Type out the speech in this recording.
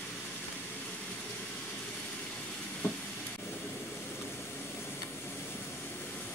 (no speech)